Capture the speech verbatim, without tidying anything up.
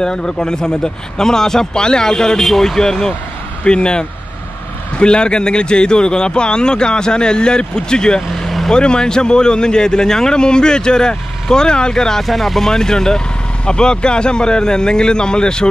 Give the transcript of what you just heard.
ഇവിടെ കൊണ്ടുവരുന്ന സമയത്ത് നമ്മുടെ ആശാൻ പല ആൾക്കാരോട് ചോദിക്കുമായിരുന്നു, പിന്നെ പിള്ളേർക്ക് എന്തെങ്കിലും ചെയ്തു കൊടുക്കുന്നു. അപ്പോൾ അന്നൊക്കെ ആശാനെ എല്ലാവരും പുച്ഛിക്കുക, ഒരു മനുഷ്യൻ പോലും ഒന്നും ചെയ്യത്തില്ല. ഞങ്ങളുടെ മുമ്പിൽ വെച്ചവരെ കുറേ ആൾക്കാർ ആശാനെ അപമാനിച്ചിട്ടുണ്ട്. അപ്പോൾ ഒക്കെ ആശാൻ പറയായിരുന്നു, എന്തെങ്കിലും നമ്മൾ രക്ഷ.